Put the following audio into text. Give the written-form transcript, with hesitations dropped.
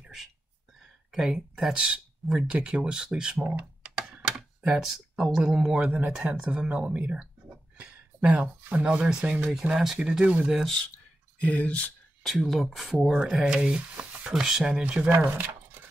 Okay, that's ridiculously small. That's a little more than a tenth of a millimeter. Now, another thing they can ask you to do with this is to look for a percentage of error.